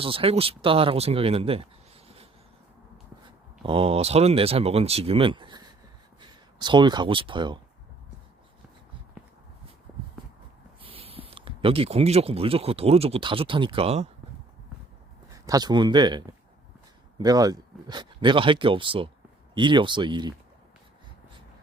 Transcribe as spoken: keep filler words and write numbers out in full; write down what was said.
살고 싶다라고 생각했는데 어, 서른네 살 먹은 지금은 서울 가고 싶어요. 여기 공기 좋고 물 좋고 도로 좋고 다 좋다니까. 다 좋은데 내가 내가 할 게 없어. 일이 없어, 일이.